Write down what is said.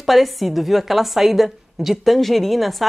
Parecido, viu? Aquela saída de tangerina, sabe?